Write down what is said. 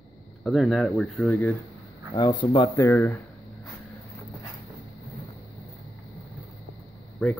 Other than that, it works really good. I also bought their brake